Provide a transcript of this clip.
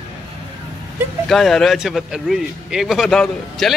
कहाँ जा रहे हो? अच्छा रूही एक बार बता दो। चले।